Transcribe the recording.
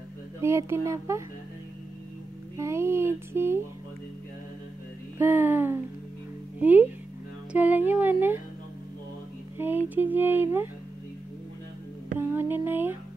Liatin apa? Hai Ci. Bah. Ih, jalannya mana? Hai Ci Jaila. Bangunin ayo.